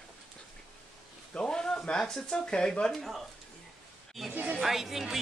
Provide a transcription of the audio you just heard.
Go on up, Max. It's okay, buddy. Oh, yeah. I think we